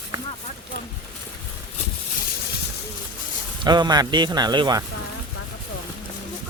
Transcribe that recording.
เออ มัดดีขนาดเลยว่ะ ปลากระป๋อง